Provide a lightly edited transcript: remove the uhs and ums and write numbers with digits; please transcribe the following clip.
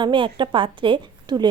আমি একটা পাত্রে তুলে।